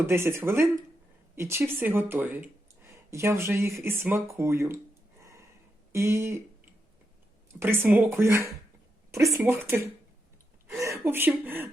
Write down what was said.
10 хвилин, і чіпси готові. Я вже їх і смакую, і присмокую, присмоктую. В общем,